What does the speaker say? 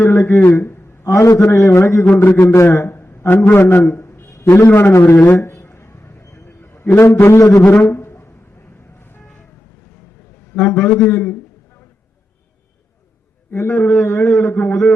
இளைஞர்களுக்கு ஆலோசனைகளை வழங்கிக் கொண்டிருக்கின்ற அன்பு அண்ணன் எழில்வாணன் அவர்களே, இளம் தொழிலதிபரும் நம் பகுதியின் எல்லோருடைய ஏழைகளுக்கும் உதவி.